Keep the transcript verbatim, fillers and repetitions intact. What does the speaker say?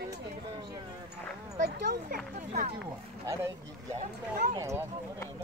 But don't pick the flower.